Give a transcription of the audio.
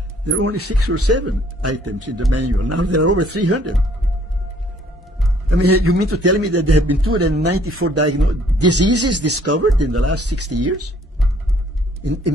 There are only 6 or 7 items in the manual. Now there are over 300. I mean, you mean to tell me that there have been 294 diseases discovered in the last 60 years? In